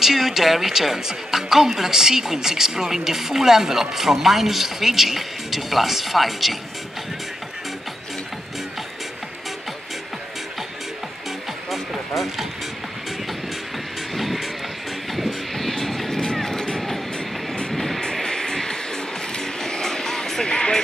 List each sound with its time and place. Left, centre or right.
0.0 s speech: centre
11.7 s music: centre
14.1 s vehicle: centre
17.7 s vehicle: centre
18.2 s music: centre
19.3 s vehicle: centre